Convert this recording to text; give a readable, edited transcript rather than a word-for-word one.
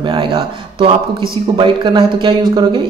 में आएगा। तो आपको किसी को बाइट करना है तो क्या यूज करोगे?